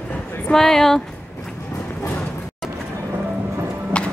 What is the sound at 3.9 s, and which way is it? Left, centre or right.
Clip-clop, left.